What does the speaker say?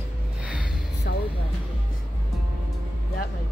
Sour Patch Kids. That might